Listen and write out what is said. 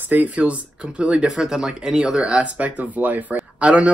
State feels completely different than like any other aspect of life, right? I don't know.